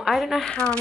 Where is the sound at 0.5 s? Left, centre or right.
Centre.